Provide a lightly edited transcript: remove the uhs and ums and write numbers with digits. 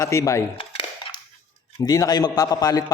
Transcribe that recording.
Katibay. Hindi na kayo magpapapalit.